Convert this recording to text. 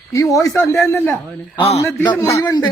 ഈ വോയിസ് എന്റെ തന്നെയല്ല, അന്നത്തിൽ മുഴുവൻ.